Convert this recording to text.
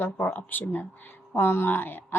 For optional. Kung mga